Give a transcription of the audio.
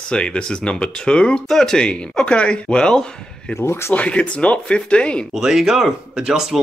See, this is number 2. 13. Okay, well, it looks like it's not 15. Well, there you go. Adjustable.